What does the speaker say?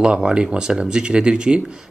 Aleyhi və səlləm zikr edir ki,